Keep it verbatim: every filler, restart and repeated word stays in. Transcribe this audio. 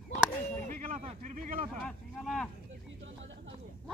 फिर भी गलत है, फिर भी गलत है।